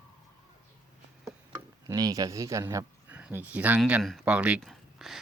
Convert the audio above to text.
นี่ก็คือกันครับนี่ขี้ทั้งกันปอกเหล็ก